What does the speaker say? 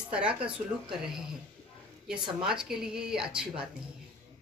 इस तरह का सुलूक कर रहे हैं, ये समाज के लिए ये अच्छी बात नहीं है।